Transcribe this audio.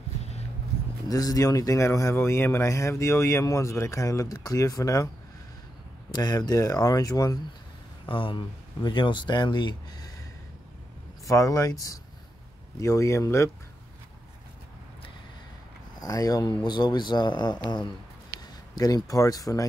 This is the only thing I don't have OEM, and I have the OEM ones, but I kind of look the clear for now. I have the orange one, original Stanley fog lights, the OEM lip. I was always getting parts for